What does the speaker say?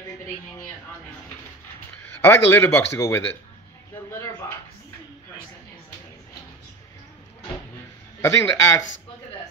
Everybody hanging it on them. I like the litter box to go with it. The litter box person is amazing. I think the ads. Look at this.